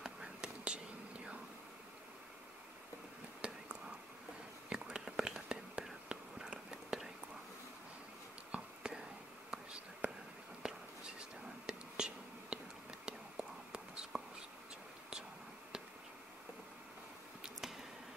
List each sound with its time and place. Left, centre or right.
0.0 s whispering: centre
3.4 s whispering: centre
8.5 s whispering: centre
10.6 s a sound: centre
11.4 s whispering: centre